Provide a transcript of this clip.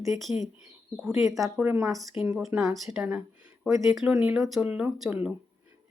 দেখি ঘুরে তারপরে মাছ কিনবো, না সেটা না, ওই দেখলো, নিল, চললো চললো।